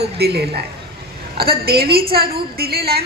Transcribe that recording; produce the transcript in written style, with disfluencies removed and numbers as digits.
रूप दिलेला आहे. आता देवीचा रूप दिलेला आहे.